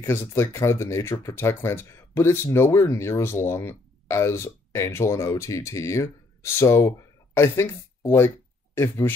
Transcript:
Because it's like kind of the nature of Protect Clans, but it's nowhere near as long as Angel and OTT. So I think like if